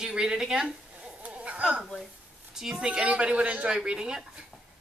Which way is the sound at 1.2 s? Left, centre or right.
Centre.